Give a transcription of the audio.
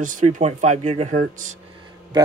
3.5 gigahertz.